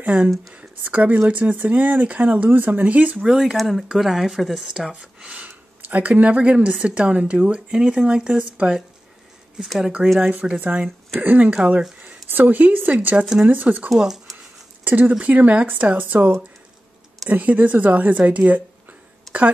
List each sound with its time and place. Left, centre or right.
0.0 s speech: right
3.3 s speech: centre
3.5 s speech: centre
5.2 s speech: right
10.0 s speech: centre
10.6 s speech: right
11.5 s speech: right
12.3 s speech: right
13.8 s speech: centre
14.9 s speech: right
17.3 s speech: right
19.3 s a sound: centre